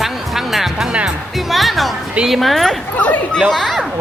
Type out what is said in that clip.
ทั้งน้ำทั้งน้ำ ตีมาเนาะ ตีมา แล้ว